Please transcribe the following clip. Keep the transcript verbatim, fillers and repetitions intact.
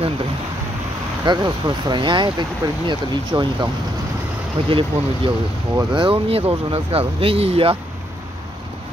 Центре. Как распространяют эти предметы или что они там по телефону делают. Вот. Это он мне должен рассказывать, а не я.